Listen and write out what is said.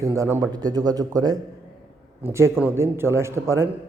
নাম্বারটিতে যোগাযোগ করে যে কোনো দিন চলে আসতে পারেন।